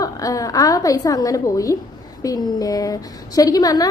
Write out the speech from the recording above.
ആ പൈസ അങ്ങനെ പോയി. പിന്നെ ശരിക്കും പറഞ്ഞാൽ